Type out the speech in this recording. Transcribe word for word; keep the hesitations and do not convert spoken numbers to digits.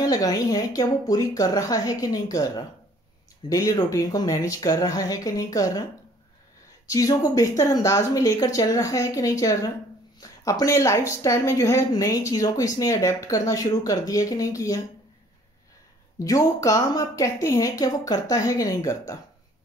लगाई हैं, क्या वो पूरी कर रहा है कि नहीं कर रहा, डेली रूटीन को मैनेज कर रहा है कि नहीं कर रहा, चीज़ों को बेहतर अंदाज में लेकर चल रहा है कि नहीं चल रहा, अपने लाइफस्टाइल में जो है नई चीज़ों को इसने अडेप्ट करना शुरू कर दिया कि नहीं किया, जो काम आप कहते हैं क्या वो करता है कि नहीं करता।